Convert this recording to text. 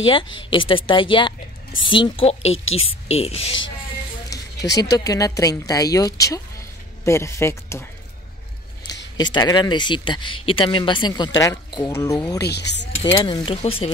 Esta es talla 5XL. Yo siento que una 38, perfecto. Está grandecita. Y también vas a encontrar colores. Vean, en rojo se ve.